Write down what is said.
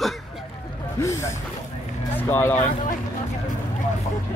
Skyline.